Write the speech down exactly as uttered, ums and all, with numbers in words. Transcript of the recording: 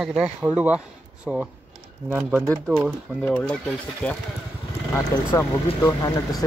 ಆಗಿದೆ, ಹೊರಡುವ. ಸೊ ನಾನು ಬಂದಿದ್ದು ಒಂದು ಒಳ್ಳೆ ಕೆಲಸಕ್ಕೆ, ಆ ಕೆಲಸ ಮುಗೀತು. ನಾನು.